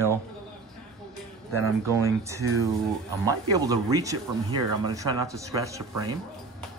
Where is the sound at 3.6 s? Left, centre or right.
Centre.